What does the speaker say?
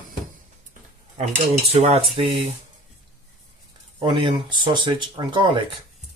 I'm going to add the onion, sausage and garlic.